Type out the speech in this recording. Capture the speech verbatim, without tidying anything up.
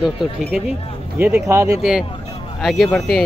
दोस्तों, ठीक है जी, ये दिखा देते हैं, आगे बढ़ते हैं।